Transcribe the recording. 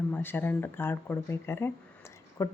ನಮ್ಮ ಶರಣ್ ಕಾರ್ಡ್ ಕೊಡ್ಬೇಕಾದ್ರೆ. ಕೊಟ್ಟು.